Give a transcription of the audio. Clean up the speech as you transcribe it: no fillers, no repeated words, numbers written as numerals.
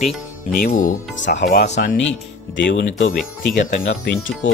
నీవు సహవాసాన్ని దేవునితో వ్యక్తిగతంగా పెంచుకో.